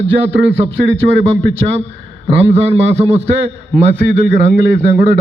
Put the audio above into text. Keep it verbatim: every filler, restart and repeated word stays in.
యాత్రలు సబ్సిడీ ఇచ్చి మరి పంపించాం. రంజాన్ మాసం వస్తే మసీదులకి రంగులు వేసినా కూడా.